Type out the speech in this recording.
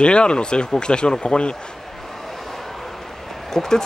JR の制服を着た人のここに国鉄。